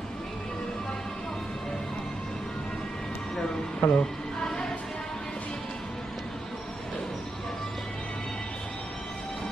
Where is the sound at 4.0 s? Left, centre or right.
Left.